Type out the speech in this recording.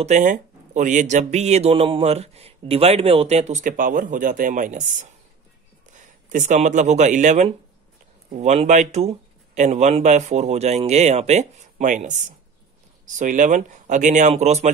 होते हैं और ये जब भी ये दो नंबर डिवाइड में होते हैं तो उसके पावर हो जाते हैं माइनस। तो इसका मतलब होगा 11, 1/2 एंड 1/4 हो जाएंगे यहाँ पे minus. So 11 again यहाँ हम क्रॉस।